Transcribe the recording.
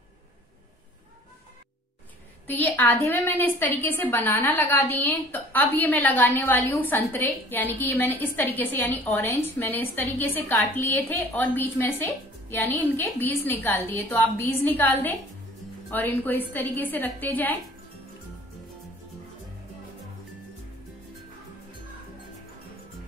तो ये आधे में मैंने इस तरीके से बनाना लगा दिए। तो अब ये मैं लगाने वाली हूँ संतरे, यानी कि ये मैंने इस तरीके से यानी ऑरेंज मैंने इस तरीके से काट लिए थे और बीच में से यानी इनके बीज निकाल दिए। तो आप बीज निकाल दें और इनको इस तरीके से रखते जाएं।